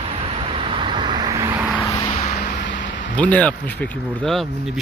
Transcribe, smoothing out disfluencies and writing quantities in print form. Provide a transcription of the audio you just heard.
Bu ne yapmış peki burada? Bu bir